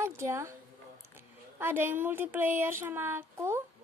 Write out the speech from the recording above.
Aja. Ada yang multiplayer sama aku.